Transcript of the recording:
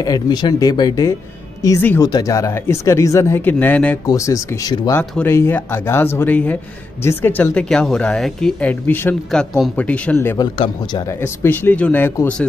Admission day by day easy होता जा रहा है। इसका रीज़न है कि नए नए कोर्सेज़ की शुरुआत हो रही है, आगाज़ हो रही है, जिसके चलते क्या हो रहा है कि एडमिशन का कंपटीशन लेवल कम हो जा रहा है। स्पेशली जो नए कोर्सेज।